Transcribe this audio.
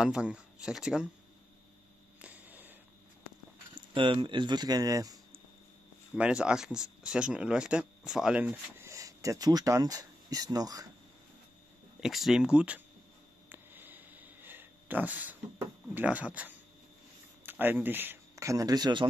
Anfang 60ern. Ist wirklich eine meines Erachtens sehr schöne Leuchte. Vor allem der Zustand ist noch extrem gut. Das Glas hat eigentlich keinen Riss oder sonst.